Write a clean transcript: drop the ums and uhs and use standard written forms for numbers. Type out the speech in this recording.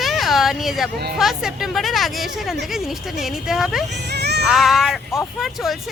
নিয়ে যাব। 1 সেপ্টেম্বরের আগে এসে এখান থেকে জিনিসটা নিয়ে নিতে হবে। আর অফার চলছে।